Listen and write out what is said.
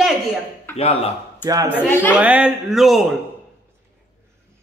نادر. يلا. يلا، السؤال الأول.